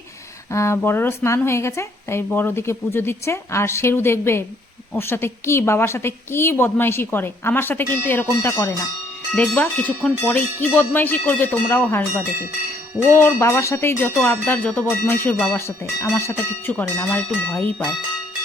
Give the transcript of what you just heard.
বড়রও স্নান হয়ে গেছে, তাই বড় দিকে পুজো দিচ্ছে। আর শেরু দেখবে ওর সাথে কি, বাবার সাথে কি বদমাইশি করে, আমার সাথে কিন্তু এরকমটা করে না। দেখবা কিছুক্ষণ পরেই কি বদমাইশি করবে, তোমরাও হাসবা দেখে। ওর বাবার সাথেই যত আবদার, যত বদমাইশি ওর বাবার সাথে, আমার সাথে কিচ্ছু করে না, আমার একটু ভয়ই পায়।